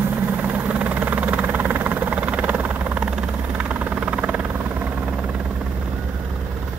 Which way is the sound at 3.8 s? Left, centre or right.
Centre.